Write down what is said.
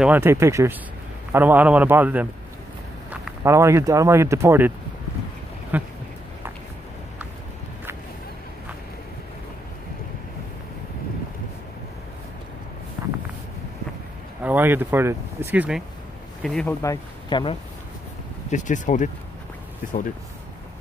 They want to take pictures. I don't want to bother them. I don't want to get deported. I don't want to get deported. Excuse me. Can you hold my camera? Just hold it. Just hold it.